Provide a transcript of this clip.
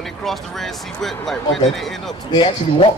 When they crossed the Red Sea, where did they end up to? They actually walked.